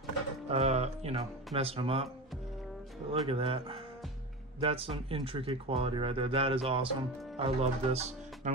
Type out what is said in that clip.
You know, messing them up. But look at that. That's some intricate quality right there. That is awesome. I love this.